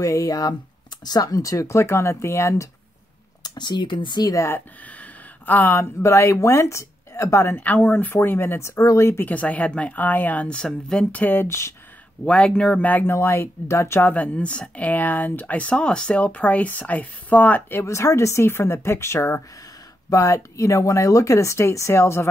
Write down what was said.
A something to click on at the end so you can see that. But I went about an hour and 40 minutes early because I had my eye on some vintage Wagner Magnalite Dutch ovens, and I saw a sale price. I thought it was hard to see from the picture, but you know, when I look at estate sales,